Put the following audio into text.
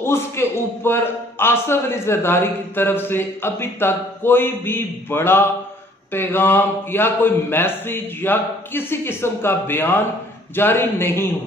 उसके ऊपर आसिफ अली ज़रदारी की तरफ से अभी तक कोई भी बड़ा पैगाम या कोई मैसेज या किसी किस्म का बयान जारी नहीं हुआ।